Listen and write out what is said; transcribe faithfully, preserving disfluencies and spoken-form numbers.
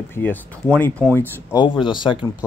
He has twenty points over the second place.